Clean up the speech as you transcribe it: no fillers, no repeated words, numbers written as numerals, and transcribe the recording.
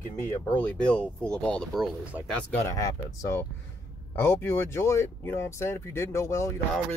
Me a Burly build full of all the Burleys. Like, that's gonna happen. So I hope you enjoyed. You know what I'm saying? If you didn't know well, you know, I don't really